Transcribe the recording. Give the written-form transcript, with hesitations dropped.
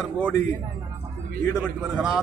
மோடி ஈடுபட்டு வருகிறார்.